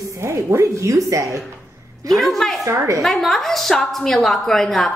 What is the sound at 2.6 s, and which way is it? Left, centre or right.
Speech, right.